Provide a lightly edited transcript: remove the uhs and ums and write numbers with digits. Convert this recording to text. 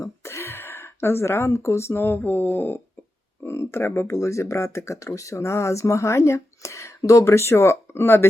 Зранку знову треба було зібрати Катрусю на змагання. Добре, що на